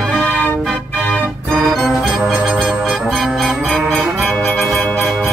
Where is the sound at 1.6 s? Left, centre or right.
Centre.